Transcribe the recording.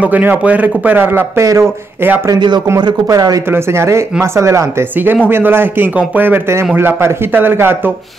Que no iba a poder recuperarla, pero he aprendido cómo recuperarla y te lo enseñaré más adelante. Seguimos viendo las skins. Como puedes ver, tenemos la parejita del gato.